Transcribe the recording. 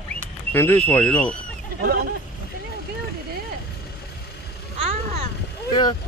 Can do it for you, look. The little girl did it. Ah. Yeah.